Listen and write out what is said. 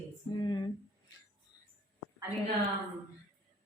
आणि.